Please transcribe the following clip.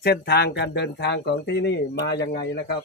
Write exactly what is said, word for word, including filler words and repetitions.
เส้นทางการเดินทางของที่นี่มายังไงนะครับ